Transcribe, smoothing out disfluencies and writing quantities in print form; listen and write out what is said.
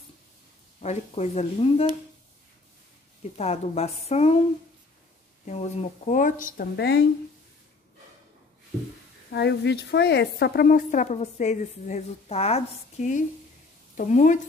Olha que coisa linda. Aqui tá a adubação. Tem o osmocote também. Aí o vídeo foi esse, só pra mostrar pra vocês esses resultados que tô muito